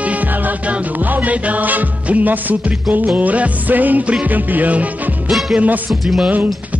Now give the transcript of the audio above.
Está lotando o Almeidão. O nosso tricolor é sempre campeão, porque nosso timão.